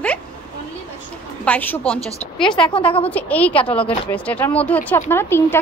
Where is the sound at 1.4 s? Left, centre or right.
Centre.